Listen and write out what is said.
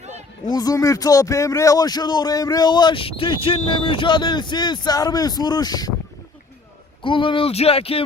Uzun bir top Emre Yavaş'a doğru. Emre Yavaş Tekin'le mücadelesi, serbest vuruş kullanılacak.